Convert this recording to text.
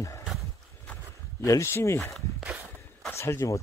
열심히 살지 못.